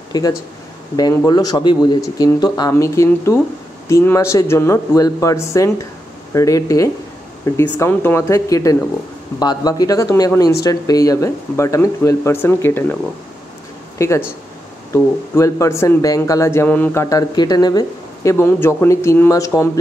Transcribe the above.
ঠিক আছে? ব্যাংক বললো সবই বুঝেছি, কিন্তু আমি কিন্তু 3 মাসের জন্য 12% রেটে ডিসকাউন্ট তোমার থেকে কেটে নেবো, বাদ বাকি টাকা তুমি এখন ইনস্ট্যান্ট পেয়ে যাবে, বাট আমি 12% কেটে নেব। ঠিক আছে? তো 12% ব্যাংকওয়ালা যেমন কাটার কেটে নেবে, এবং যখনই 3 মাস কমপ্লিট।